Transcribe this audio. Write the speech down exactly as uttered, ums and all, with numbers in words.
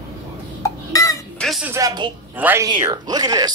This is that bull right here. Look at this.